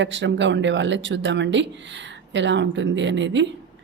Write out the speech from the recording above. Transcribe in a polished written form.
అక్షరంగా ఉండే వాళ్ళే చూద్దామండి ఎలా ఉంటుంది అనేది.